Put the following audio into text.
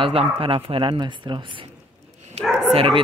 Van para afuera nuestros servidores.